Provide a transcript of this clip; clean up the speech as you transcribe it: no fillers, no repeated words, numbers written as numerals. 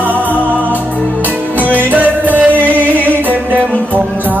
Người đến đây đêm đêm phòng trà.